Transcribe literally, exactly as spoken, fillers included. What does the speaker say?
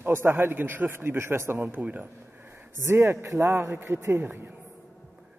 Aus der Heiligen Schrift, liebe Schwestern und Brüder. Sehr klare Kriterien.